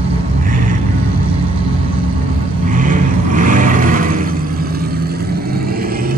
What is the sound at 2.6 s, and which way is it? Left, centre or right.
Vehicle, right.